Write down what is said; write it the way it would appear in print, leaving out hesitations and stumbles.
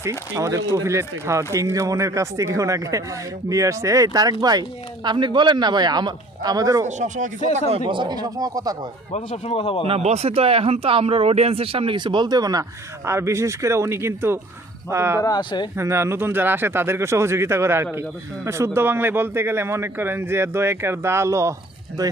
আমাদের কপিলের কিং জমনের কাছ থেকে ওনাকে নিয়ে আসছে। এই তারেক ভাই, আপনি বলেন না ভাই, আমাদের সবসময় কি কথা কয়? বসে কি সবসময় কথা কয়? বসে সবসময় কথা বলে। না, বসে তো এখন তো আমরা অডিয়েন্সের সামনে কিছু বলতে হবে না। আর বিশেষ করে উনি কিন্তু যারা আসে, না, নতুন যারা আসে তাদেরকে সহযোগিতা করে আর কি। শুদ্ধ বাংলায় বলতে গেলে মনে করেন যে দয়েকার দা ল।